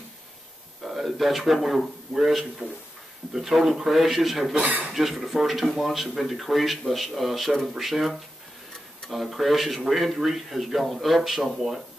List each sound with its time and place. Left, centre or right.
0.8 s speech: centre
4.6 s speech: right
4.9 s speech: centre